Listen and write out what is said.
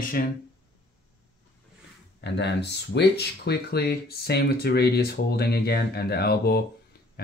And then switch quickly, same with the radius holding again and the elbow.